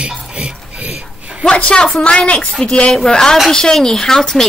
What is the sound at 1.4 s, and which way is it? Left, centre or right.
Speech, left.